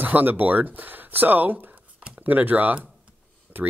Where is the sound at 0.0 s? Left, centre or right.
Right.